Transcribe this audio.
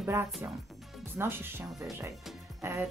Wibracją, wznosisz się wyżej.